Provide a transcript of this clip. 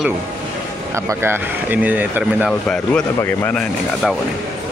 Apakah ini terminal baru atau bagaimana ini nggak tahu nih.